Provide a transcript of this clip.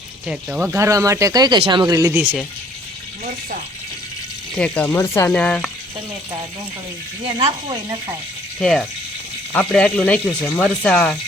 ઠેક, તો વઘારવા માટે કઈ કઈ સામગ્રી લીધી છે? મરચા. ઠેક, મરચાના. ટમેટા, ડુંગળી, જે નાખવું હોય નખાય. ઠેક, આપણે આટલું નાખ્યું છે મરચા.